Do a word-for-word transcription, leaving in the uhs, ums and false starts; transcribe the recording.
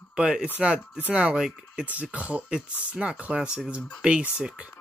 But it's not, it's not like, it's, a cl- it's not classic, it's basic.